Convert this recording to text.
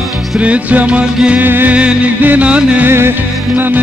Sreća mange nigde nane, nane.